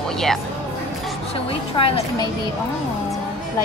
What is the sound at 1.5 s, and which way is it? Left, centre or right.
Speech, centre.